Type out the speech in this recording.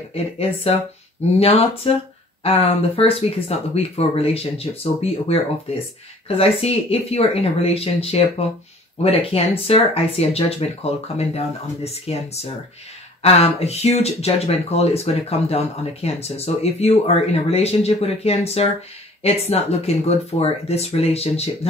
It is not, the first week is not the week for a relationship. So be aware of this. Because I see if you are in a relationship with a Cancer, I see a judgment call coming down on this Cancer. A huge judgment call is going to come down on a Cancer. So if you are in a relationship with a Cancer, it's not looking good for this relationship.